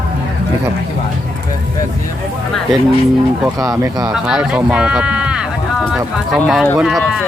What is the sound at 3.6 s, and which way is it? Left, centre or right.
Speech, centre.